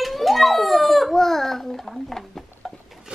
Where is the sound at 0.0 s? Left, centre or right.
Centre.